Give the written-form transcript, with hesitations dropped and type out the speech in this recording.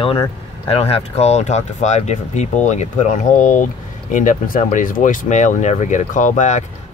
Owner. I don't have to call and talk to 5 different people and get put on hold, end up in somebody's voicemail and never get a call back.